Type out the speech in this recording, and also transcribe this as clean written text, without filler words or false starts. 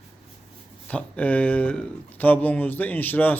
Tablomuzda İnşirah.